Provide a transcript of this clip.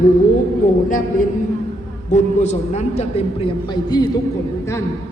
หูโหว่แลบลิ้น บุญกุศลนั้นจะเต็มเปี่ยมไปที่ทุกคนทุกท่าน